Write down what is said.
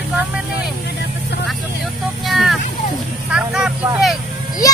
Komen nih, masuk YouTube-nya Sarkam Ibing. Iya.